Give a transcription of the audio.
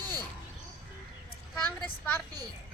Congress party.